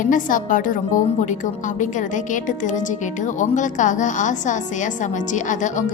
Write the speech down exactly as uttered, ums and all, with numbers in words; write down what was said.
என்ன சாப்பாடு ரொம்பவும் பிடிக்கும் அப்படிங்கிறத கேட்டு தெரிஞ்சுக்கிட்டு உங்களுக்காக ஆசை ஆசையாக சமைச்சு அதை உங்கள்.